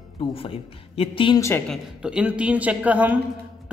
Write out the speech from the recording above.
25। ये तीन चेक हैं, तो इन तीन चेक का हम